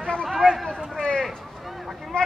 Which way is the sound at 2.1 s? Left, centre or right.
Left.